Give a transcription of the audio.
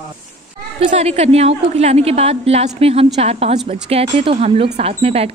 तो सारी कन्याओं को खिलाने के बाद लास्ट में हम 4-5 बज गए थे, तो हम लोग साथ में बैठ।